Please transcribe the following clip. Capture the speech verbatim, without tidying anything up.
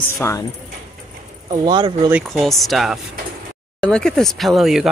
Fun. A lot of really cool stuff. And look at this pillow, you guys.